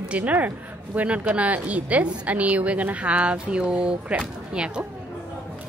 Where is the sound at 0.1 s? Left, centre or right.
Centre.